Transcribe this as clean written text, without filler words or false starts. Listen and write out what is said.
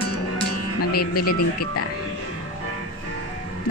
Mabibili din kita.